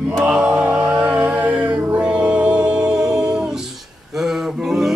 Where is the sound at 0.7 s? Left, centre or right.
Centre.